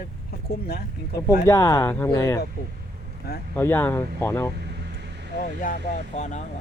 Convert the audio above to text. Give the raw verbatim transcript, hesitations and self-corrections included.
ผ้าคลุมนะ แล้วพวกหญ้าทำไงอะ ก็ปลูก ฮะ เราหญ้าถอนเอา โอ้หญ้าก็ถอนเอา。